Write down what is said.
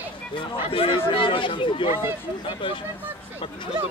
Jo, aby neměl šanci ti ho, chápeš? Pak už na to.